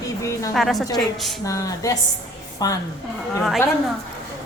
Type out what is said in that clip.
TV ng Para sa church. Na desk fan. Yun, Ah, ayun parang oh.